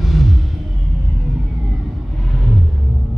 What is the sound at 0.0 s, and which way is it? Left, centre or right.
Music, centre.